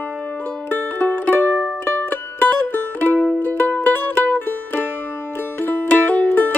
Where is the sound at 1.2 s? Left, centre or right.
Left.